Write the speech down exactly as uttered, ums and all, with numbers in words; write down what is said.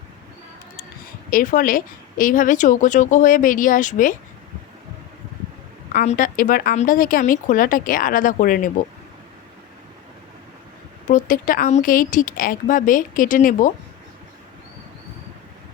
এর ফলে এইভাবে চৌকো চৌকো হয়ে বেরিয়ে আসবে আমটা। এবার আমটা থেকে আমি খোলাটাকে আলাদা করে নেব। প্রত্যেকটা আমকেই ঠিক একভাবে কেটে নেব।